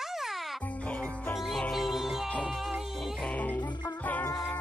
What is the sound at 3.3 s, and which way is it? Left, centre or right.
Music, left.